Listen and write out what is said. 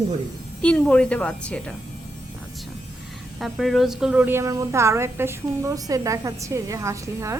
3 ভরিতে পাচ্ছি এটা। আচ্ছা, তারপরে রোজ গোল্ড রোডিয়ামের মধ্যে আরও একটা সুন্দর সেট দেখাচ্ছে, যে হাসলিহার।